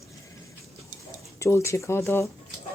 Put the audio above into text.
চলছে খাওয়া দাওয়া।